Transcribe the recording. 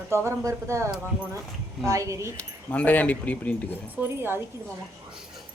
துவரம் பருப்பு தான் வாங்கணும், காய்கறி. மண்டையாண்டி இப்படி இப்படின்ட்டு இருக்கிறேன். சொறி அதுக்குது மாமா.